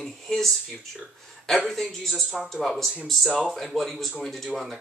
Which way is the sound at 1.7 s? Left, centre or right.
Centre.